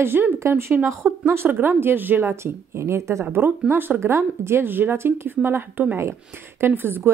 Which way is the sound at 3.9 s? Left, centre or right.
Right.